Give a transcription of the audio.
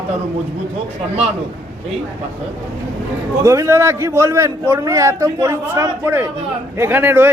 আরও মজবুত হোক, সম্মান হোক, এই বার্তা। গোবিন্দদা, কি বলবেন, কর্মী এত পরিশ্রম করে এখানে রয়েছে।